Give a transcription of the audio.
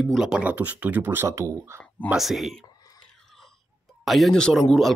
1871 Masehi. Ayahnya seorang guru.